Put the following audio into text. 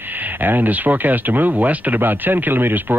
And is forecast to move west at about 10 kilometers per